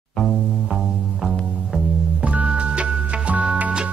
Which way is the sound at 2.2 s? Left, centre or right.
Right.